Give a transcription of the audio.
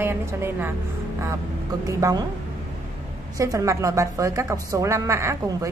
Cho nên là cực kỳ bóng. Trên phần mặt nổi bật với các cọc số la mã cùng với.